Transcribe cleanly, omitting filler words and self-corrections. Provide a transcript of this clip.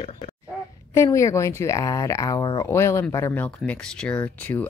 Then we are going to add our oil and buttermilk mixture to